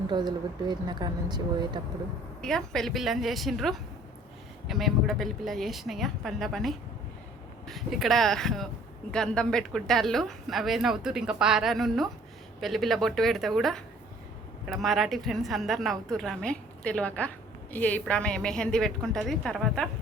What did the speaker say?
రోజులు గుట్టు పెట్టిన కాడ నుంచి పోయేటప్పుడు. ఇక పెళ్లి పిల్లని చేసిండ్రు. ఇక మేము కూడా పెళ్లి పిల్ల చేసిన ఇక పనిలో పని. ఇక్కడ గంధం పెట్టుకుంటారు, అవే నవ్వుతుర్రు. ఇంకా పారానున్ను పెళ్లి పిల్ల బొట్టు పెడితే కూడా ఇక్కడ మరాఠీ ఫ్రెండ్స్ అందరు నవ్వుతుర్రు ఆమె తెలియక. ఇక ఇప్పుడు ఆమె మెహందీ పెట్టుకుంటుంది తర్వాత.